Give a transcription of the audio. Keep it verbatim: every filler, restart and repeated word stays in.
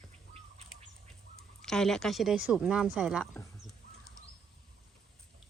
ใกล้แล้วใกล้จะได้สูบน้ำใส่ละ